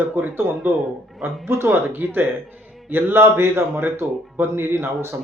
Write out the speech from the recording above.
ಕುರಿತು ಒಂದು ಅದ್ಭುತವಾದ ಗೀತೆ, ಎಲ್ಲ ಭೇದ ಮರೆತು ಬನ್ನಿರಿ ನಾವು.